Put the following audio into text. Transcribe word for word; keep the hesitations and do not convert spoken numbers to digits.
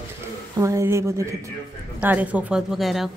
हमारे लिए वो देखे सारे सोफ़ाज वगैरह।